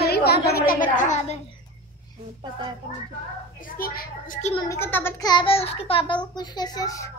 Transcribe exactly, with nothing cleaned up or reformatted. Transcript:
पापा की तबीयत खराब है। पता है मुझे। उसकी उसकी मम्मी का तबीयत खराब है, उसके पापा को कुछ ऐसे।